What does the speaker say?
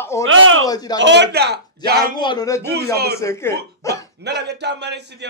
Oda. Jangu wano ne Junior Museke. Nalabye Tamale Senior.